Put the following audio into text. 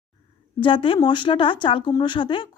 যাতে মশলাটা চাল কুমড়োর সাথে।